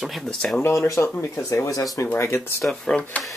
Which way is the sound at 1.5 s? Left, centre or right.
Left.